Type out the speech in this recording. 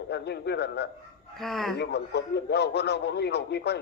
แอดมินคือกันละ ค่ะ อยู่มันคนอื่นเขา คนเฮาบ่มีโรคมีภัย